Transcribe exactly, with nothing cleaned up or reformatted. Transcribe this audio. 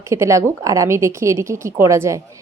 খেতে লাগুক, আর আমি দেখি এদিকে কি করা যায়।